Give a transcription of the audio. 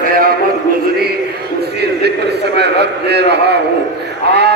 क़यामत गुजरी, उसी जिक्र से मैं रद्द दे रहा हूँ।